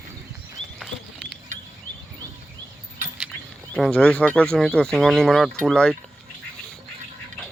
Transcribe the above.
તમે જોઈ શકો છો મિત્રો, સિંગોની બનાવટ, ફૂલ હાઈટ.